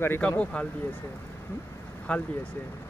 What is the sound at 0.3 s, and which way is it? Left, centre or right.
Speech, centre.